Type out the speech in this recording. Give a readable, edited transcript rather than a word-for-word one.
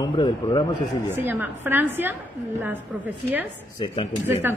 Nombre del programa, Cecilia? Se llama Francia, las profecías se están cumpliendo.